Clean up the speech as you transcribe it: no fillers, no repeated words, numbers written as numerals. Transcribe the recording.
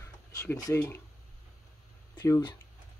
As you can see, fuse.